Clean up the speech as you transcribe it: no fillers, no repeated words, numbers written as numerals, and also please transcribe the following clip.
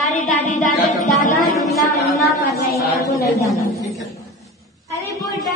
हमारे दादी दादा दादा ना ना कर रहे हैं, आपको नहीं जाना। अरे।